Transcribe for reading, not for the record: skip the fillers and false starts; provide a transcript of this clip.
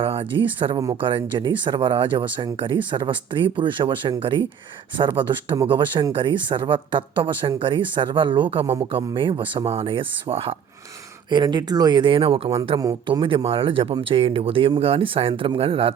రాజీ సర్వముఖరంజని సర్వరాజవశంకరి సర్వస్త్రీ పురుషవశంకరి సర్వదుష్టముఖవశంకరి సర్వతత్వవశంకరి సర్వలోకమముఖం మే వసమానయ స్వాహ. ఈ రెండిట్లో ఏదైనా ఒక మంత్రము 9 మాలలు జపం చేయండి. ఉదయం కానీ సాయంత్రం కానీ రాత్రి.